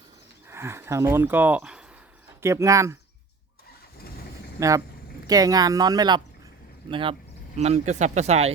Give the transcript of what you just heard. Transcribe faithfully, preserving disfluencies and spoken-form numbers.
ทางโน้นก็ เก็บงาน นะครับ แก้งานนอนไม่หลับ นะครับ มันกระสับกระส่าย